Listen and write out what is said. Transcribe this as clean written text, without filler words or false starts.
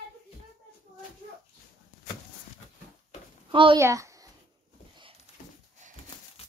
Oh yeah.